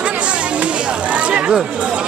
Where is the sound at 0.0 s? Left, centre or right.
Right.